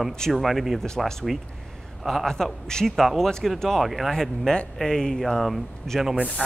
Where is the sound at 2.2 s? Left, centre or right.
Centre.